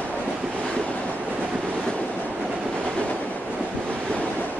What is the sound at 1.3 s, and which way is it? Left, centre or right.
Train, right.